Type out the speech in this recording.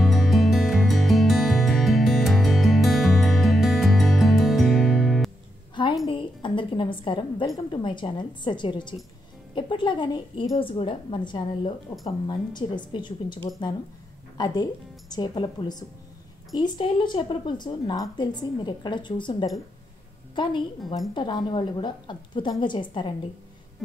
Hi అండి, అందరికీ నమస్కారం. Welcome to my channel Sachiruchi. ఎప్పట్లాగానే ఈరోజు కూడా మన ఛానల్లో ఒక మంచి రెసిపీ చూపించబోతున్నాను. అదే చేపల పులుసు. ఈ స్టైల్లో చేపల పులుసు నాకు తెలిసి మీరు ఎక్కడ చూసుండరు, కానీ వంట రాని వాళ్ళు కూడా అద్భుతంగా చేస్తారండి.